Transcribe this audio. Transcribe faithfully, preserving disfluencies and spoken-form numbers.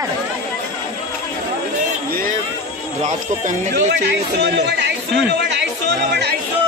ये रात को पहनने के लिए चाहिए तो ले लो।